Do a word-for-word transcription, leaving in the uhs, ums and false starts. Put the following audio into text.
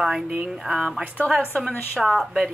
Binding. Um, I still have some in the shop, but